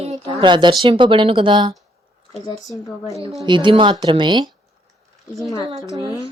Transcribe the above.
ప్రదర్శింపబడెను కదా. ప్రదర్శింపబడును. ఇది మాత్రమే. ఇది మాత్రమే.